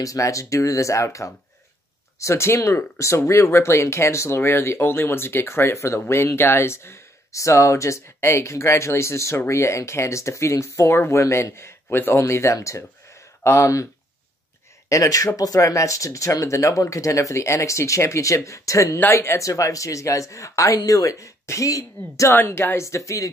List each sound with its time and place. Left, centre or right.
0.0 s speech: left
14.9 s speech: left
22.3 s speech: left
22.8 s speech: left